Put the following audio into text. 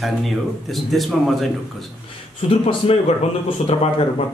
छान्ने हो, त्यसमा म चाहिँ ढुक्क छु। सुदूरपश्चिममा यो गठबन्धनको सूत्रपातका रूपमा।